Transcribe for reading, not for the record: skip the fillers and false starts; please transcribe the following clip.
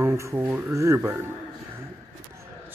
当初日本。